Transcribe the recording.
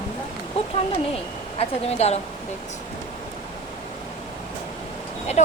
খুব ঠান্ডা নেই। আচ্ছা তুমি দাঁড়াও, দেখছি। এটা।